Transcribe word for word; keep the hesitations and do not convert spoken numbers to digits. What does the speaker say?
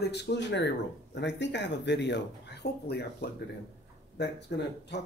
The exclusionary rule, and I think I have a video, hopefully I plugged it in, that's gonna talk.